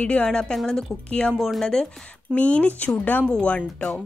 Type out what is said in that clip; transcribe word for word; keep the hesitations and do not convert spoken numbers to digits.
Video ആണ്. അപ്പോൾ ഞങ്ങളിന്ന് കുക്ക് ചെയ്യാൻ പോകുന്നത് മീൻ ചുടാൻ പോവാണ് കേട്ടോ.